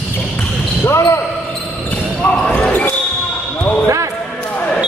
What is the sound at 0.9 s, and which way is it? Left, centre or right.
Basketball bounce, left.